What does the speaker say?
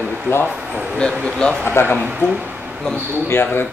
With Love. Dead with Love. Ada Ngempu. Ngempu. Ya.